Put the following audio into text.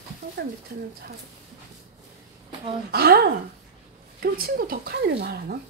한글 밑에는 잘. 아! 그럼 친구 덕환이를 말 안 함?